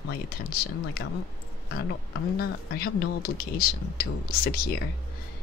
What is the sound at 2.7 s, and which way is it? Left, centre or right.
A woman's voice, left.